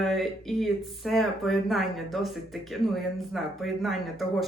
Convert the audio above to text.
І це поєднання досить таке, ну, я не знаю, поєднання того,